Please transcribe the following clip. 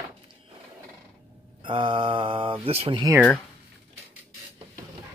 This one here.